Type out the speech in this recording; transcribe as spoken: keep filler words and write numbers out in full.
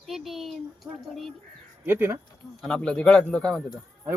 पेटी थोडी थोडी. येते ना? आणि आपलं ते गळ्यातलं काय म्हणतात? आणि.